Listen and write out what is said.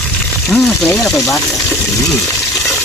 Por ahí lo que basta.